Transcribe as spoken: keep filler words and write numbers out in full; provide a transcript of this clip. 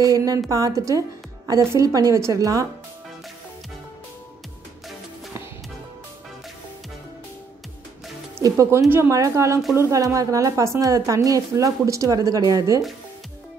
என்னன்னு பார்த்துட்டு அதை ஃபில் பண்ணி வச்சிடலாம். இப்போ கொஞ்சம் மழை காலம் குளிர்காலமாக இருக்கனால பசங்க அதை தண்ணியை ஃபுல்லாக குடிச்சிட்டு வர்றது கிடையாது.